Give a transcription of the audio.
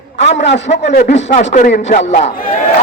আমরা সকলে বিশ্বাস করি ইনশাআল্লাহ।